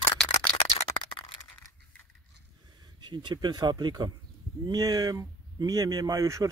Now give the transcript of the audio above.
Și începem să aplicăm. Mie mi-e mai ușor.